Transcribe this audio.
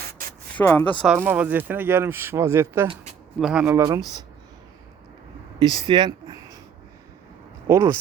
Şu anda sarma vaziyetine gelmiş vaziyette lahanalarımız. İsteyen olursa.